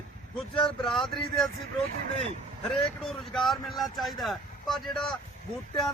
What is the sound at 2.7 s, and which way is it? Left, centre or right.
Speech, centre.